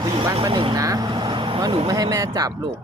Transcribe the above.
ไปอยู่บ้านป้าหนึ่งนะ เพราะหนูไม่ให้แม่จับลูก